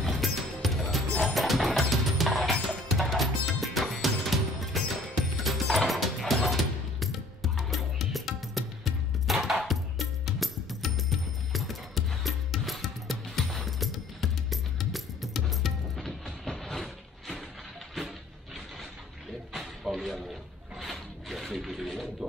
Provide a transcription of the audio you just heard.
Pam yang biasa itu untuk.